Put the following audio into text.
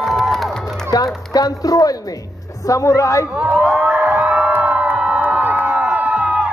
Контрольный самурай.